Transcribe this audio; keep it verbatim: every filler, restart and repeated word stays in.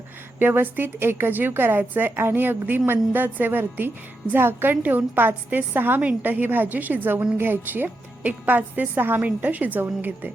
व्यवस्थित एकजीव करायचं आहे आणि अगदी मंद आचेवरती झाकण ठेवून पाच ते सहा मिनटं ही भाजी शिजवून घ्यायची आहे. एक पाच ते सहा मिनटं शिजवून घेते.